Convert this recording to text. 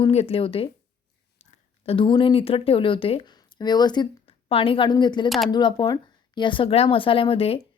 घेतले होते. तर धुवून हे निथरत ठेवले होते. व्यवस्थित पाणी काढून घेतलेले तांदूळ आपण या सगळ्या मसाल्यामध्ये.